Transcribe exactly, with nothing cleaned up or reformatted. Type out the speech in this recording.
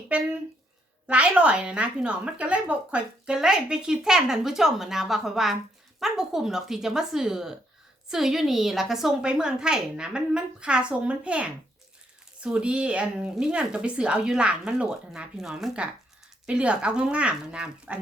เป็น หลายร้อยนะนะพี่น้องมันก็เลยบ่ข่อยก็เลยไปคิดแทนท่านผู้ชมอะนะว่าข่อยว่า มันบ่คุ้มหรอกที่จะมาซื้อซื้ออยู่นี่แล้วก็ส่งไปเมืองไทยนะมันมันค่าส่งมันแพง สู้ดีอันมีเงินก็ไปซื้อเอาอยู่ร้านมันโหลดอะนะพี่น้องมันก็ ไปเลือกเอางามๆอะนะอัน